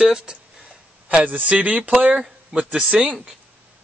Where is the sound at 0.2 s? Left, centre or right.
Centre.